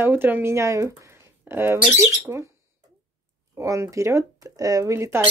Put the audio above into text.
Утром меняю водичку. Он берет, вылетает.